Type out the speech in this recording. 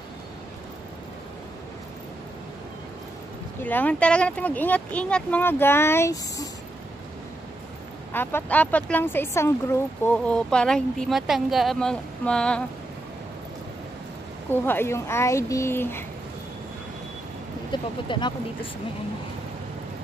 Kailangan talaga natin mag-ingat-ingat mga guys. Apat-apat lang sa isang grupo para hindi matangga makuha yung ID. Dito papunta na ako dito sa may ano.